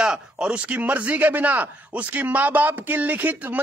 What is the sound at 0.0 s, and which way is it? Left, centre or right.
Speech, centre.